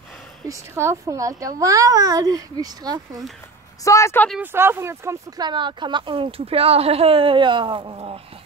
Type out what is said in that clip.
Bestrafung, Alter. Wow, Bestrafung. So, jetzt kommt die Bestrafung. Jetzt kommst du, kleiner Kanaken-Typ her. Ja.